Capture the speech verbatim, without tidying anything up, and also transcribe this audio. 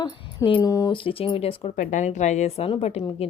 నేను stitching videos కూడా పెట్టడానికి ట్రై చేస్తాను, బట్ మీకు.